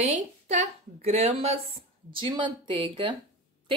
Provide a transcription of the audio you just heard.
40 gramas de manteiga.